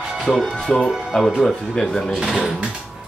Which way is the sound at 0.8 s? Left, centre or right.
Centre.